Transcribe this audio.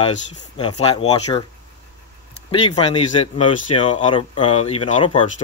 Flat washer. But you can find these at most, you know, even auto parts stores.